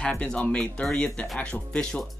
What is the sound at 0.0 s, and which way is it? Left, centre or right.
Speech, centre.